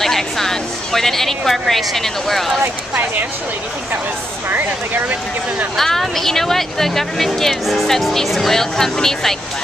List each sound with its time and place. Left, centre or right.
0.0 s speech: centre
2.9 s speech: right
4.5 s speech: right
5.8 s speech: centre